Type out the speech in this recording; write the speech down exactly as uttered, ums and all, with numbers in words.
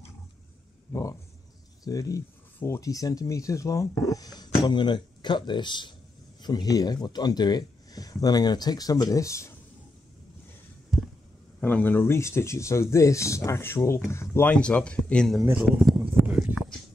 what, thirty, forty centimeters long. So I'm gonna cut this from here, well, undo it. Then I'm gonna take some of this and I'm gonna restitch it so this actual lines up in the middle of the boot.